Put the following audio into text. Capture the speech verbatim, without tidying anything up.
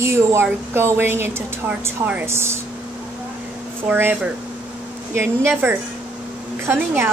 You are going into Tartarus. Forever. You're never coming out.